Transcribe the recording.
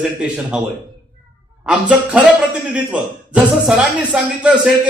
Presentation हवंय. आमचं खरं प्रतिनिधित्व, जसं सरांनी सांगितलं, शेळके.